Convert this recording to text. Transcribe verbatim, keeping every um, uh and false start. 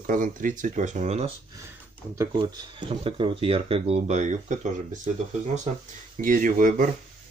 Указан тридцать восьмой у нас. Вот такой вот, вот такая вот яркая голубая юбка, тоже без следов износа. Герри Вебер.